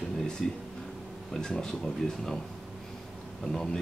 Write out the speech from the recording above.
You see, but this is not so obvious now. But normally.